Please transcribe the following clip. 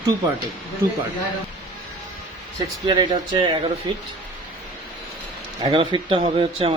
Two part Shakespeare. এটা হচ্ছে 11 fit. 11 ফিটটা হবে হচ্ছে।